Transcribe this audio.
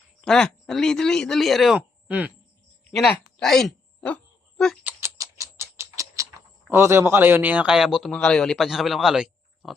Ah, dali, dali, dali, are oh. Yun na, kain. Oh. Eh. Oh, ito yung mga kaloy, niya kaya abot mga kaloy. Oh, lipad niya sa kabilang mga kaloy. Oh.